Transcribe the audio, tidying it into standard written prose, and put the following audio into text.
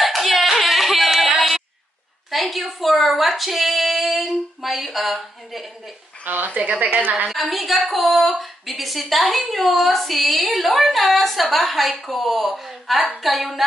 Yay! Thank you for watching my, hindi. Oh, teka, teka na. Amiga ko, bibisitahin nyo si Lorna sa bahay ko. At kayo na.